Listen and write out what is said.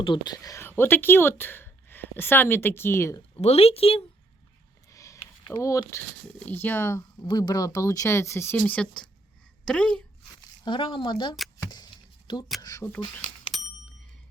Тут отакі от самі такі великі. От я вибрала, получается, 73 грама, да? Тут, що тут?